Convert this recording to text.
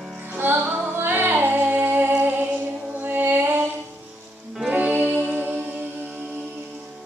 Come away with me.